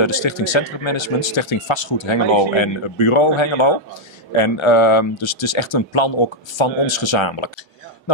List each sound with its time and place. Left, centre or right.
0.0 s a man's voice: left